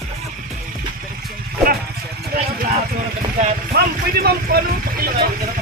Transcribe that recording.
Ma'am, pwede ma'am, kung ano, pakilala.